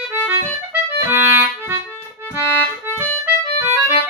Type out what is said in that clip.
(no speech)